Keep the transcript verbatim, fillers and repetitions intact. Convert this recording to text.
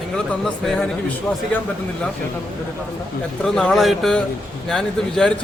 നിങ്ങൾ തന്ന സ്നേഹം എനിക്ക് വിശ്വസിക്കാൻ പറ്റുന്നില്ല. എത്ര നാളായിട്ട് ഞാനിത് വിചാരിച്ചു.